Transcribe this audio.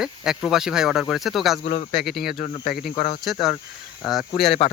এক প্রবাসী ভাই অর্ডার করেছে। তো গাছগুলো প্যাকেটিংয়ের জন্য প্যাকেটিং করা হচ্ছে, তার কুরিয়ারে পাঠানো।